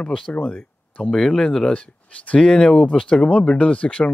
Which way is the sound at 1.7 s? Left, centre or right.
Left.